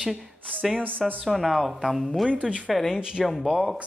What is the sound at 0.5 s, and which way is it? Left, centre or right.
Speech, right.